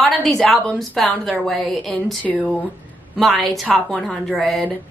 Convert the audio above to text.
A lot of these albums found their way into my top 100.